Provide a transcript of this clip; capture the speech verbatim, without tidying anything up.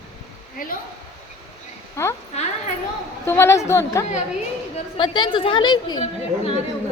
Hello. हा. हाँ, hello. तुम्हालाच दोन का? पण त्यांचं झालंय की.